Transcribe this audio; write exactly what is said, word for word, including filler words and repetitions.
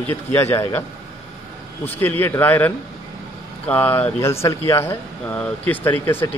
आयोजित किया जाएगा, उसके लिए ड्राई रन का रिहर्सल किया है। किस तरीके से।